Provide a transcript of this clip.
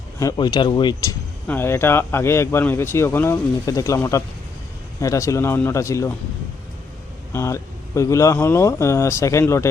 হ্যাঁ, ওইটার ওয়েট। এটা আগে একবার মেপেছি, ওখানে মেপে দেখলাম হঠাৎ এটা ছিল না, অন্যটা ছিল। আর ওইগুলো হলো সেকেন্ড লটে।